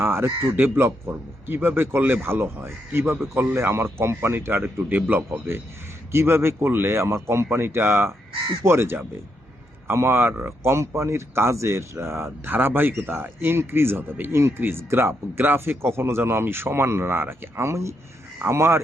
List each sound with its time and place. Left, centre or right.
0.0 s speech: right
6.1 s speech: right